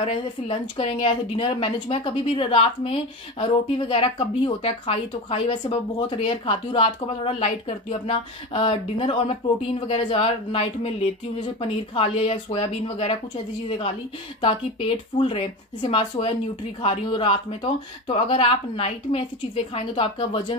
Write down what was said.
और ऐसे लंच करेंगे, ऐसे डिनर मैनेज। मैं कभी भी रात में रोटी वगैरह कभी होता है खाई तो खाई, वैसे मैं बहुत रेयर खाती हूँ। रात को मैं थोड़ा लाइट करती हूँ अपना डिनर, और मैं प्रोटीन वगैरह ज़्यादा नाइट में लेती हूँ, जैसे पनीर खा लिया या सोयाबीन वगैरह कुछ ऐसी चीज़ें खा ली ताकि पेट फुल रहे। जैसे मैं सोया न्यूट्री खा रही हूँ रात में, तो अगर आप नाइट में ऐसी चीज़ें खाएंगे तो आपका वजन